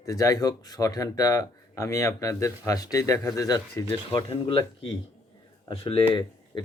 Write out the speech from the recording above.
তো যাই হোক, শর্ট হ্যান্ডটা আমি আপনাদের ফার্স্টেই দেখাতে যাচ্ছি যে শর্ট হ্যান্ডগুলো কী আসলে।